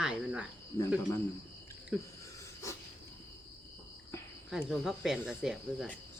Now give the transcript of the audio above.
ายมันว่ะ แม่นประมาณนั้น คั้นส้มผักแป้นก็แซ่บคือกัน